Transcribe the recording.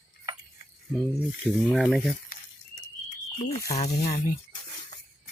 ถึงมาไหมครับ อู้ขาเป็นงามพี่